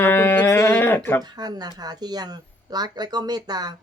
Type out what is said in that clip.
ขอบคุณ FC ครับ ทุกท่านนะคะ ที่ยังรักและก็เมตตา